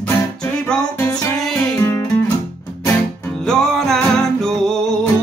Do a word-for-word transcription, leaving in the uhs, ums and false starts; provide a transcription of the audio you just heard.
Three broken strings, Lord, I know.